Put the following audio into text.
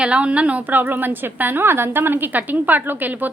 ఎలా ఉన్నా no problem అని చెప్పాను. అదంతా మనకి కటింగ్ పార్ట్లోకి వెళ్ళిపోతుంది.